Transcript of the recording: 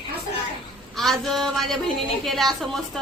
आज माझ्या बहिणीने केलं असं मस्त.